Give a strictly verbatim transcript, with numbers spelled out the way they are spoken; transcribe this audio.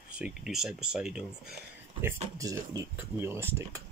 So you can do side by side of if does it look realistic.